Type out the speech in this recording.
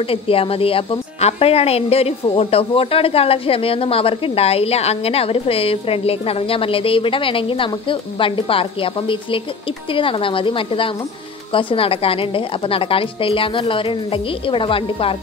എത്തിയാൽ മതി. അപ്പം അപ്പോഴാണ് എന്റെ ഒരു ഫോട്ടോ എടുക്കാനുള്ള ക്ഷമയൊന്നും അവർക്കുണ്ടായില്ല. അങ്ങനെ അവർ ഫ്രണ്ടിലേക്ക് നടന്നു. ഞാൻ പറഞ്ഞില്ലേ, ഇവിടെ വേണമെങ്കിൽ നമുക്ക് വണ്ടി പാർക്ക് ചെയ്യാം. അപ്പം ബീച്ചിലേക്ക് ഇത്തിരി നടന്നാൽ മതി, മറ്റേതാകുമ്പം കുറച്ച് നടക്കാനുണ്ട്. അപ്പം നടക്കാൻ ഇഷ്ടമില്ല എന്നുള്ളവരുണ്ടെങ്കിൽ ഇവിടെ വണ്ടി പാർക്ക്.